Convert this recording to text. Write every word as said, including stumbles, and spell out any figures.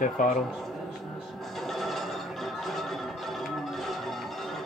Auto.